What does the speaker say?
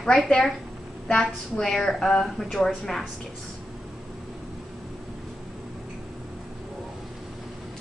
Right there, that's where Majora's Mask is.